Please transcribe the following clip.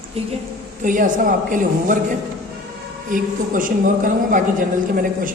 ठीक है, तो यह सब आपके लिए होमवर्क है। एक तो क्वेश्चन और करूँगा, बाकी जनरल के मैंने क्वेश्चन।